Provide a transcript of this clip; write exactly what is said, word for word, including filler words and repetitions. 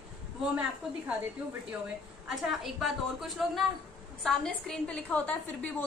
वो मैं आपको दिखा देती हूँ वीडियो में। अच्छा एक बात और, कुछ लोग ना सामने स्क्रीन पे लिखा होता है फिर भी वो।